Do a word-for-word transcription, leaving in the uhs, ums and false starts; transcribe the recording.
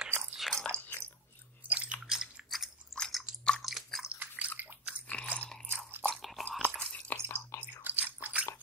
Relaxa, relaxa. Eu vou continuar fazendo inaudible.